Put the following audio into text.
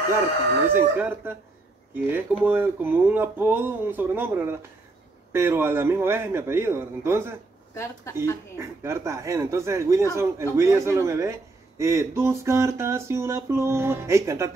Carta, me dicen Carta, que es como un apodo, un sobrenombre, ¿verdad? Pero a la misma vez es mi apellido, ¿verdad? Entonces, Carta ajena. Carta ajena. Entonces el Williamson solo me ve, dos cartas y una flor. Ey, cantate.